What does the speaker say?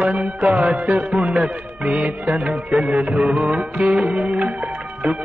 කාට වුණත් මේ චංචල ලෝකේ. දුක්.